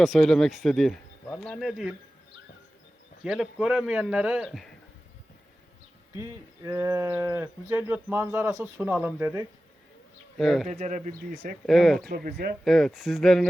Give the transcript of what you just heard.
Söylemek istediğin. Vallahi ne diyeyim? Gelip göremeyenlere bir Güzelyurt manzarası sunalım dedik. Eğer becerebildiysek ne mutlu bize. Evet, sizlerin.